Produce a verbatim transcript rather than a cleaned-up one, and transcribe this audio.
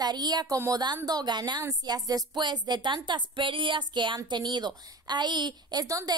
Estaría como dando ganancias después de tantas pérdidas que han tenido. Ahí es donde